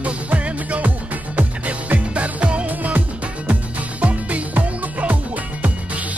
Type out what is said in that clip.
Was ran to go, and this big fat woman bumped me on the floor.